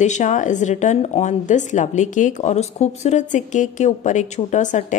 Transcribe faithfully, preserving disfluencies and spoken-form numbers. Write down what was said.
Disha is written on this lovely cake. और उस खूबसूरत से केक के ऊपर एक छोटा सा।